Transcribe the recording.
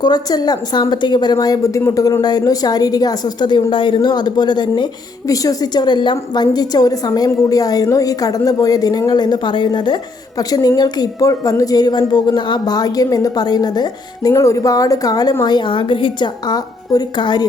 കുറച്ചെല്ലാം സാമ്പത്തികപരമായ ബുദ്ധിമുട്ടുകളുണ്ടായിരുന്നു, ശാരീരിക അസ്വസ്ഥതയുണ്ടായിരുന്നു. അതുപോലെ തന്നെ വിശ്വസിച്ചവരെല്ലാം വഞ്ചിച്ച ഒരു സമയം കൂടിയായിരുന്നു ഈ കടന്നുപോയ ദിനങ്ങൾ എന്ന് പറയുന്നത്. പക്ഷെ നിങ്ങൾക്ക് ഇപ്പോൾ വന്നു ചേരുവാൻ പോകുന്ന ആ ഭാഗ്യം എന്ന് പറയുന്നത് നിങ്ങൾ ഒരുപാട് കാലമായി ആഗ്രഹിച്ച ആ ഒരു കാര്യം.